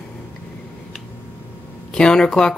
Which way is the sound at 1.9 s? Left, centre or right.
Centre.